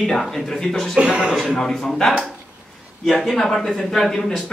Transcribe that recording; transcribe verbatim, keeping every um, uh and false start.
Gira en trescientos sesenta grados en la horizontal y aquí en la parte central tiene un espejo.